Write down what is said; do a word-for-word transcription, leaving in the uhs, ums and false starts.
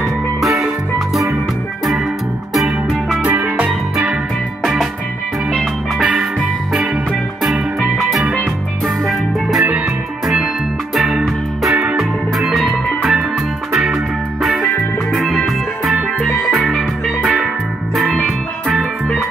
Think about your friend.